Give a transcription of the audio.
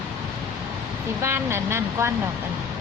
สิหว่านอันนั้นก่อนดอก อัน